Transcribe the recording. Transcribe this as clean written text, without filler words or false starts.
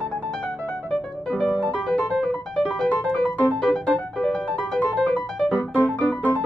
(no speech)